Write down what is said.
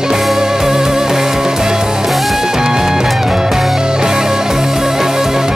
(no speech)